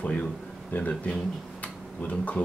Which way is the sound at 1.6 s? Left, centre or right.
Left.